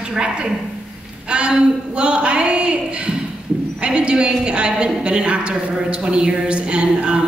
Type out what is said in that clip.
Directing? Well, I've been an actor for 20 years, and